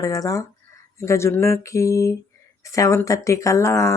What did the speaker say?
కదా. ఇంకా జున్నుకి 7:30 కల్లా.